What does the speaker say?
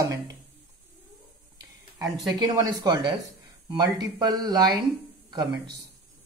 Comment. And second one is called as multiple line comments.